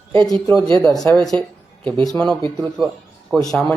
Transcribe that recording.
એ ચિત્રો જે દર્શાવે છે કે ભીષ્મનો પિતૃત્વ કોઈ સામાન્ય.